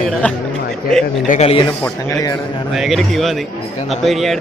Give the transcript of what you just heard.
നിന്റെ കളിയെല്ലാം പൊട്ടൻ കളിയാണ്. ഭയങ്കര ക്യൂ ആണ്. അപ്പൊ ഇനി.